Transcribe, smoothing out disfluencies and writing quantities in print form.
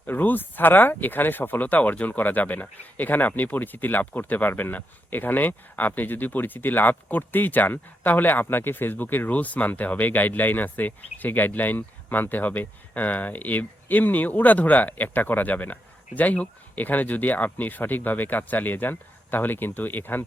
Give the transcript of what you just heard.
Rules ছাড়া এখানে সফলতা অর্জন করা যাবে না, এখানে আপনি পরিচিতি লাভ করতে পারবেন না। এখানে আপনি যদি পরিচিতি লাভ করতেই চান তাহলে আপনাকে ফেসবুকের রুলস মানতে হবে, গাইডলাইন আছে, সেই গাইডলাইন মানতে হবে। এমনি উড়াধুরা একটা করা যাবে না। যাই হোক, এখানে যদি আপনি সঠিকভাবে কাজ চালিয়ে যান তাহলে কিন্তু এখান